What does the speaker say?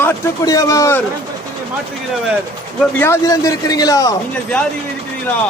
மாற்றக்கூடியவர். கடன் பிரச்சனையை மாற்றுகிறவர். உங்க வியாதியிலிருந்து இருக்கிறீங்களா? நீங்கள் வியாதியில் இருக்கிறீர்களா?